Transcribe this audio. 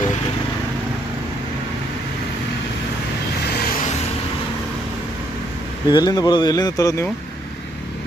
ಇದು ಎಲ್ಲಿಂದ ಬರೋದು, ಎಲ್ಲಿಂದ ತರೋದು ನೀವು?